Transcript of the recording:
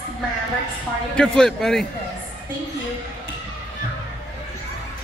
Mavericks party. Good flip, buddy. Thank you.